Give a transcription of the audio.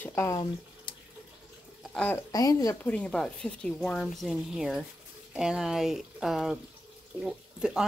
I ended up putting about 50 worms in here, and